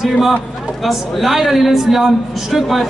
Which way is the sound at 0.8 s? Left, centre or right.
Centre.